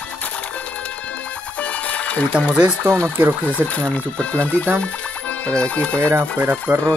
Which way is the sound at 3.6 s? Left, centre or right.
Left.